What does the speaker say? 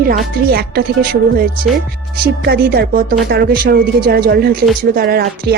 রাত্রি 1টা থেকে শুরু হয়েছে। শিবকাদি, তারপর তোমার তারকেশ্বর, ওদিকে যারা জল ঢালতে গেছিলো তারা রাত্রি